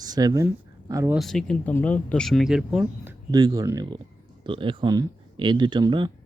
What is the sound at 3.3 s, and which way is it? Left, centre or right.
Speech, centre.